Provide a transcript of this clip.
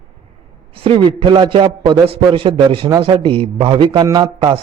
श्री विठ्ठलाच्या पदस्पर्श दर्शनासाठी भाविकांना तास.